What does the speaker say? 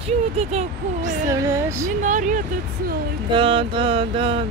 Чудо такое! Представляешь? Минареты целые. Да.